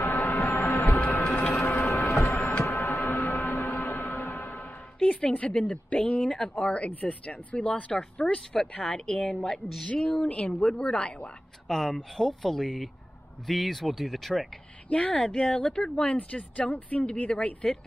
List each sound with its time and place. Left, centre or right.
0.0 s music: left
0.5 s printer: left
0.7 s music: left
1.2 s music: left
2.5 s printer: left
3.8 s a sound: left
4.9 s a woman's voice: left
6.5 s speech: left; by 9.6 s centre
9.8 s a woman's voice: left
11.7 s speech: centre
14.9 s speech: left
16.1 s speech: left